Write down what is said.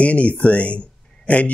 anything. And